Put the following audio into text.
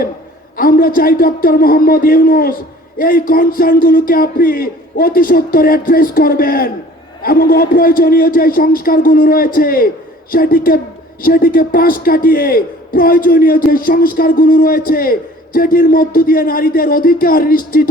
আমরা চাই ডক্টর মোহাম্মদ ইউনূস এই কনসার্নগুলোকে আপনি অতি সত্বর অ্যাড্রেস করবেন এবং অপ্রয়োজনীয় যে সংস্কারগুলো রয়েছে সেটিকে পাশ কাটিয়ে প্রয়োজনীয় যে সংস্কারগুলো রয়েছে, যেটির মধ্য দিয়ে নারীদের অধিকার নিশ্চিত।